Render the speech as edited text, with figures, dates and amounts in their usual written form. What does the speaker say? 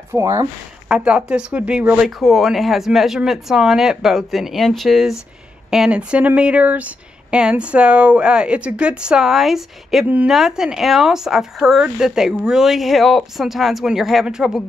Form. I thought this would be really cool, and it has measurements on it, both in inches and in centimeters. And so it's a good size. If nothing else, I've heard that they really help sometimes when you're having trouble.